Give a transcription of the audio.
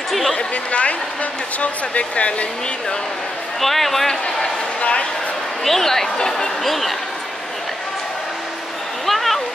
Qui l'autre? Midnight, là, quelque chose avec la nuit, là. Ouais. Moonlight. Moonlight. Moonlight. Moonlight. Wow!